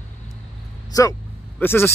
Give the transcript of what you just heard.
So, this is a